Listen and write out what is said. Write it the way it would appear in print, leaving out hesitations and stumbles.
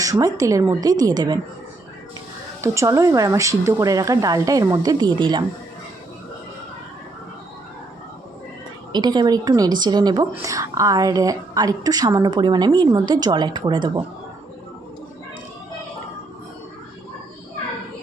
সময় তেলের মধ্যেই দিয়ে দেবেন। তো চলো এবার আমার সিদ্ধ করে রাখা ডালটা এর মধ্যে দিয়ে দিলাম। এটাকে এবার একটু নেড়ে চেড়ে নেব। আর একটু সামান্য পরিমাণে আমি এর মধ্যে জল অ্যাড করে দেবো।